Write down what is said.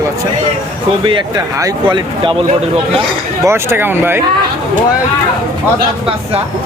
পাচ্ছেন খুবই একটা high quality double বডির বকনা। বয়সটা কেমন ভাই? বয়স অর্থাৎ বাচ্চা।